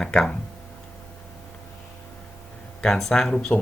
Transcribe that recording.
กรรม การสร้างรูปทรง